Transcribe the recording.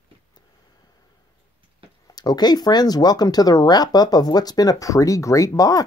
Okay, friends, welcome to the wrap-up of what's been a pretty great box.